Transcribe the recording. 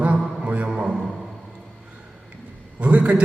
Моя мама. Велика.